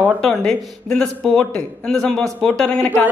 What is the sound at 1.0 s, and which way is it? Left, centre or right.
A man's voice, centre.